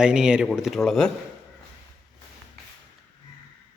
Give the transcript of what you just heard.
Dining area കൊടുത്തിട്ടുള്ളത്.